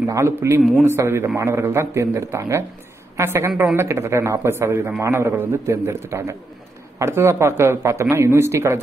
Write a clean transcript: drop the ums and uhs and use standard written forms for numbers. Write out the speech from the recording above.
4.3% மாணவர்கள் தான் தேர்ந்தெடுத்தாங்க. ஆனால் செகண்ட் ரவுண்டில் கிட்டத்தட்ட 40% மாணவர்கள் வந்து தேர்ந்தெடுத்துட்டாங்க. அடுத்ததாக பார்த்தோம்னா யூனிவர்சிட்டி காலேஜ்.